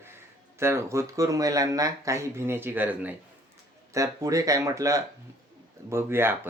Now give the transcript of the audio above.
तर होतकरू महिलांना काही भिण्याची गरज नाही. तर पुढे काय म्हटलं बघूया आपण.